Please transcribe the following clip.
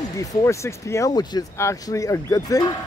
Before 6 p.m., which is actually a good thing.